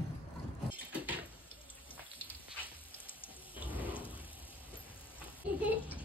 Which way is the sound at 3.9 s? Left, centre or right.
Centre.